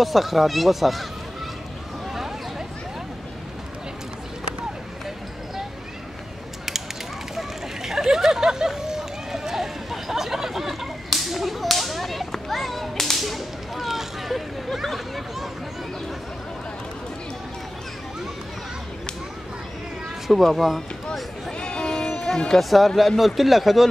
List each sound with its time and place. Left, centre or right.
0.0 s speech: centre
7.3 s hubbub: centre
12.3 s whip: centre
20.2 s speech: centre
21.5 s a sound: centre
22.5 s speech: centre